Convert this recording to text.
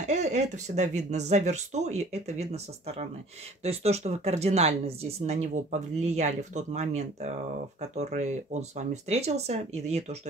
Это всегда видно за версту, и это видно со стороны. То есть то, что вы кардинально здесь на него повлияли в тот момент, в который он с вами встретился, и то, что